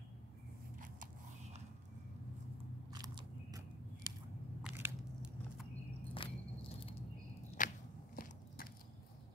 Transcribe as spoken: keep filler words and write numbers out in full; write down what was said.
(no speech)